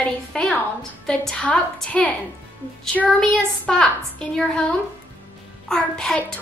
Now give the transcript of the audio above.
Found the top 10 germiest spots in your home are pet